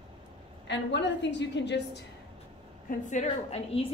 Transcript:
And one of the things you can just consider, an easy